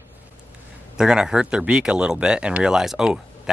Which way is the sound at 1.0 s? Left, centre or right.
Centre.